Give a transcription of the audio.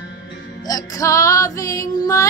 They're carving my